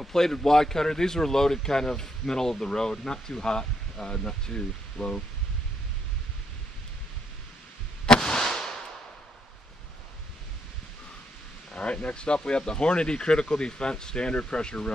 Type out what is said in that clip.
A plated wadcutter. These were loaded kind of middle of the road, not too hot, not too low. All right, next up we have the Hornady Critical Defense Standard Pressure